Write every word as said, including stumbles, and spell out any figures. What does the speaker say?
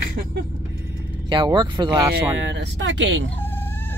Gotta work for the last one. And a stocking.